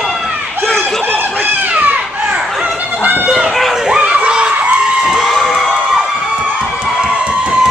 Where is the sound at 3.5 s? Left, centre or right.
Centre.